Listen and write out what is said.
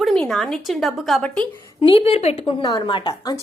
ఇప్పుడు మీ నాన్న ఇచ్చిన డబ్బు కాబట్టి నీ పేరు పెట్టుకుంటున్నావు అనమాట అని.